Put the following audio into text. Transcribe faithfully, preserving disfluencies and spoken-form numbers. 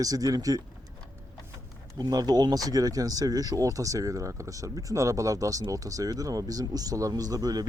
Diyelim ki bunlarda olması gereken seviye şu orta seviyedir arkadaşlar. Bütün arabalarda aslında orta seviyedir ama bizim ustalarımızda böyle bir